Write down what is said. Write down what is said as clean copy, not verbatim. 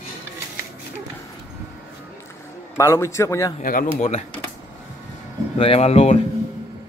Ba lỗ mic trước nhá, em gắn vào một này. Rồi em alo này.